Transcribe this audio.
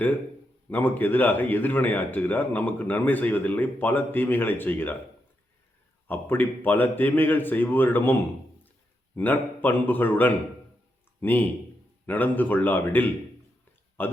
நமக்கு எதிராக எதிர்வினையாற்றுகிறார். நமக்கு நன்மை செய்வதில்லை, பல தீமைகளை செய்கிறார். அப்படி பல தீமைகள் செய்பவரிடமும் நற்பண்புகளுடன் நீ நடந்து கொள்ளாவிடில்.